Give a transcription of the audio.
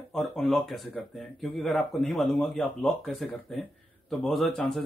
और अनलॉक कैसे करते हैं, क्योंकि अगर आपको नहीं मालूम हुआ कि आप लॉक कैसे करते हैं तो बहुत ज़्यादा चांसेस।